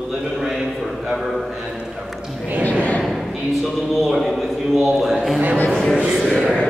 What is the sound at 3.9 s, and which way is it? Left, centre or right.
A man's voice, centre.